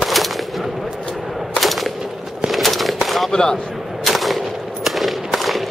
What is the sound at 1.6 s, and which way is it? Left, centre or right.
Machine gun, centre.